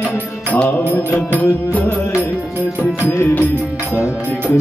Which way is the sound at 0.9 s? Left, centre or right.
Left.